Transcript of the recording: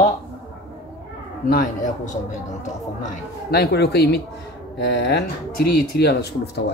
Nine ayaa kuu soo bixi doonta, over nine. Nine wuxuu ka yimid three, three la isku dhufta.